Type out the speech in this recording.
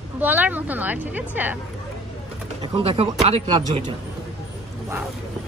বলার মতো নয়, ঠিক আছে? এখন দেখাবো আরেক রাজ্য এটা। ওয়াও।